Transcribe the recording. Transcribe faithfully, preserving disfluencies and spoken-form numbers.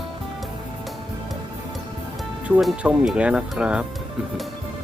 ชวนชมอีกแล้วนะครับ